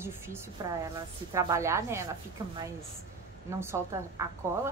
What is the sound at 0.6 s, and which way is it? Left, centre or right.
A woman's voice, centre.